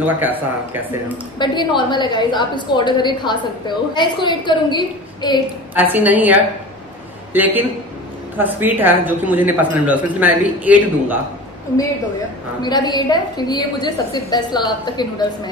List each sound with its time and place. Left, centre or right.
0.0 s a woman's voice: centre
1.4 s a woman's voice: centre
5.8 s a woman's voice: centre
7.3 s a woman's voice: centre
12.6 s a woman's voice: centre